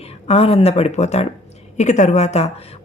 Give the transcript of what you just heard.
ఆనందపడిపోతాడు. ఇక తరువాత.